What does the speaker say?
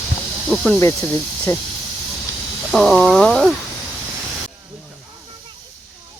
উকুন বেছে দিচ্ছে। ও।